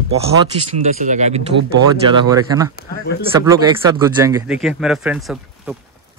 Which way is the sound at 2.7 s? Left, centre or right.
Left.